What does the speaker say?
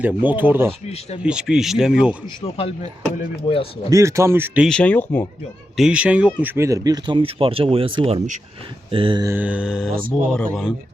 Motorda hiçbir işlem yok. Hiçbir işlem yok. 3 lokal böyle bir boyası var. Bir tam üç değişen yok mu? Yok. Değişen yokmuş beyler. Bir tam 3 parça boyası varmış. Bu arabanın yeni.